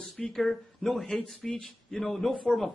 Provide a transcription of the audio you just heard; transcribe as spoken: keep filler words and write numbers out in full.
Speaker, no hate speech, you know, no form of